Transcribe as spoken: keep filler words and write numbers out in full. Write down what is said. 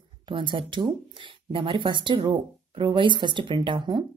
Two ones are two. இந்த மாதிரி first row row wise first print ஆகும்.